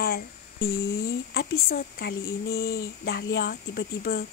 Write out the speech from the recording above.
Di episod kali ini, Dahlia tiba-tiba